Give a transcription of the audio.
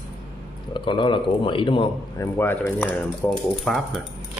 Rồi, con đó là của Mỹ đúng không? Em qua cho cả nhà một con của Pháp nè.